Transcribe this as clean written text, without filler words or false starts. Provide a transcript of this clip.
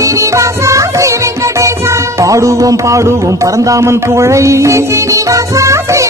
பாடுவோம் பாடுவோம் பரந்தாமன் புகழை.